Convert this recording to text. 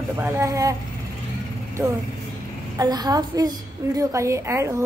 दबाना है। तो अल्लाह हाफिज़, वीडियो का ये एंड हो।